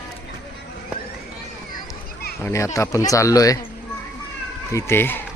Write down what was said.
आणि आता आपण चाललोय इथे.